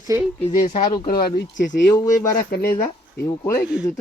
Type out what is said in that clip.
છે કે જે સારું કરવાનું ઈચ્છે છે. એવું એ મારા કલેજા, એવું કોણે કીધું?